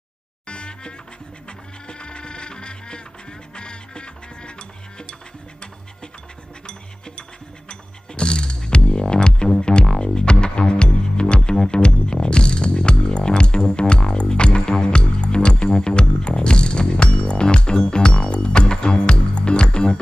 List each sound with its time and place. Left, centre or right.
0.5 s music: left
6.6 s music: left